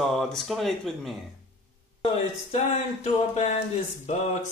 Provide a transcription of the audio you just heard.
So discover it with me. So it's time to open this box.